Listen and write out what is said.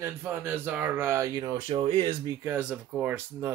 And fun as our, show is, because, of course,